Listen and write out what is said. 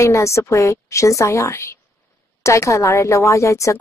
တ်လန့်စဖွယ်ရင်ဆိုင်ရတယ်။တိုက်ခတ်လာတဲ့လက်ဝါးရိုက်ချက်။